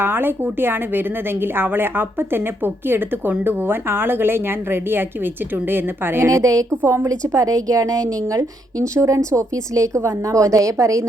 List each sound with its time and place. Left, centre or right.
0.0 s a woman's voice: right
6.2 s speech: right
6.8 s speech: right
7.1 s speech: right